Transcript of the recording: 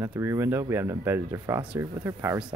At the rear window, we have an embedded defroster with our power side.